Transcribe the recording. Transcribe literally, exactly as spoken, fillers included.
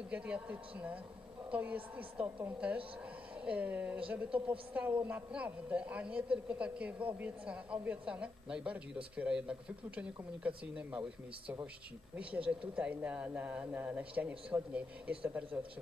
Geriatryczne to jest istotą też, żeby to powstało naprawdę, a nie tylko takie obieca- obiecane. Najbardziej doskwiera jednak wykluczenie komunikacyjne małych miejscowości. Myślę, że tutaj na, na, na, na ścianie wschodniej jest to bardzo odczuwalne.